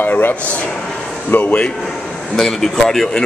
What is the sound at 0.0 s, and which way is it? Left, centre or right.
Speech, left.